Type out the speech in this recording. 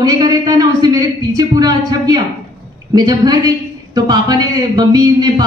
लोहे का रहता है ना, उससे मेरे पीछे पूरा छप गया। मैं जब घर गई तो पापा ने, मम्मी ने।